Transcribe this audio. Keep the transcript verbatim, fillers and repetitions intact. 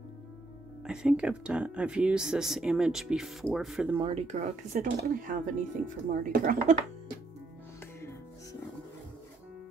I think I've done, I've used this image before for the Mardi Gras because I don't really have anything for Mardi Gras. So.